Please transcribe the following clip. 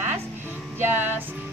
Just